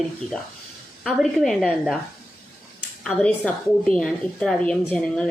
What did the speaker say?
ഇരിക്കുക. അവർക്ക് വേണ്ടത് എന്താ? അവരെ സപ്പോർട്ട് ചെയ്യാൻ ഇത്ര അധികം ജനങ്ങൾ.